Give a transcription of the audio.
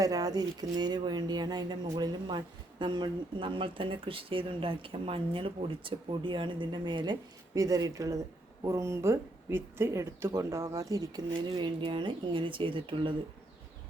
വരാതിരിക്കുന്നതിന് വേണ്ടിയാണ് അതിന്റെ മുകളിൽ നമ്മൾ തന്നെ കൃഷി ചെയ്തുണ്ടാക്കിയ മഞ്ഞൾ പൊടിച്ച പൊടിയാണ് ഇതിന്റെ മേലെ വിതറിയിട്ടുള്ളത്. ഉറുമ്പ് വിത്ത് എടുത്തു കൊണ്ടുപോകാതിരിക്കുന്നതിന് വേണ്ടിയാണ് ഇങ്ങനെ ചെയ്തിട്ടുള്ളത്.